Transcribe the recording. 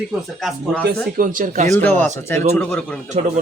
সিকোয়েন্সের কাজ করা বুকে আছে, বেল সিকোয়েন্সের কাজ করা দেওয়া আছে, চাইলে এবং ছোট করে করে নিতে ছোট। পারবেন।